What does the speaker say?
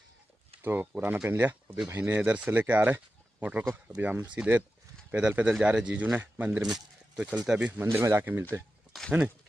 तो पुराना पहन लिया। अभी भाई ने इधर से लेके आ रहे मोटर को। अभी हम सीधे पैदल पैदल जा रहे जीजू ने मंदिर में। तो चलते अभी मंदिर में जाके मिलते हैं, है ना।